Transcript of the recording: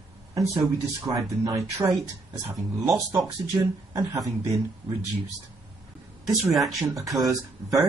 And so we describe the nitrate as having lost oxygen and having been reduced. This reaction occurs very